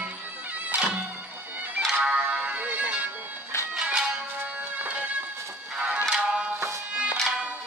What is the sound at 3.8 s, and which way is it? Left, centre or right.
Music, centre.